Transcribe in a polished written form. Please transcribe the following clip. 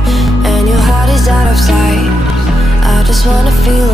And your heart is out of sight. I just wanna feel.